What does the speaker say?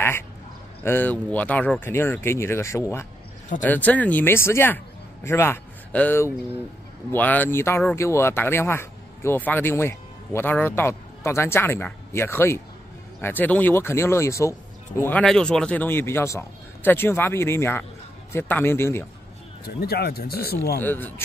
我到时候肯定是给你这个15万。真是你没时间，是吧？你到时候给我打个电话，给我发个定位，我到时候到咱家里面也可以。哎，这东西我肯定乐意收。我刚才就说了，这东西比较少，在军阀壁里面，这大名鼎鼎。真的假的？真值15万？